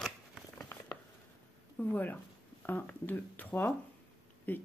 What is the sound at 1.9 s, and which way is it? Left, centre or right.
Speech, left.